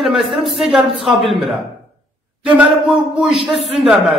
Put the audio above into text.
Eləmək istəyirəm, sizə gəlib çıxa bilmirəm. Deməli bu işdə sizin də əməyiniz.